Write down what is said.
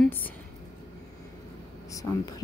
So I'm putting